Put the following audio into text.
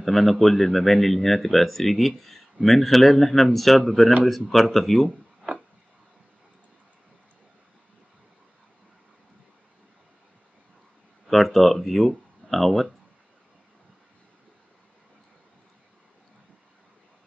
أتمنى كل المباني اللي هنا تبقى 3D من خلال ان إحنا بنشتغل ببرنامج اسمه KartaView. KartaView اهوت.